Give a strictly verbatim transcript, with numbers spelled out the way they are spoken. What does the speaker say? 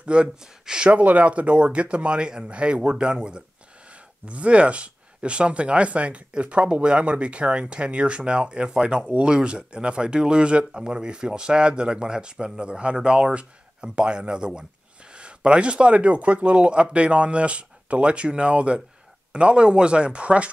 Good, shovel it out the door, get the money, and hey, we're done with it. This is something I think is probably I'm gonna be carrying ten years from now if I don't lose it. And if I do lose it, I'm gonna be feeling sad that I'm gonna have to spend another hundred dollars and buy another one. But I just thought I'd do a quick little update on this to let you know that not only was I impressed